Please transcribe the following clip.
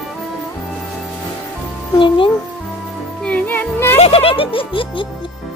Nyanyan. Nyanyan.